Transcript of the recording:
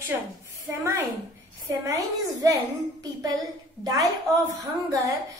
Famine. Famine is when people die of hunger.